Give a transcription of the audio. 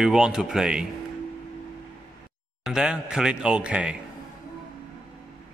We want to play. And then click OK.